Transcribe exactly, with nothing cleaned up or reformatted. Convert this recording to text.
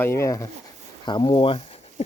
อีแม่หามัว.